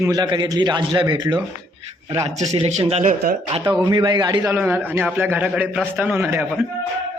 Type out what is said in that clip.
मुलाखत घेतली, राजला भेटलो. राजचं सिलेक्शन झालं होतं. आता ओमीबाई गाडी चालवणार आणि आपल्या घराकडे प्रस्थान होणार आहे आपण.